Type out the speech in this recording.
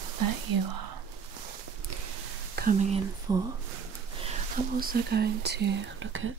That you are coming in for. I'm also going to look at